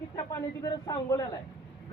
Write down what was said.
त्या पाण्याची गरज सांगोल्याला आहे.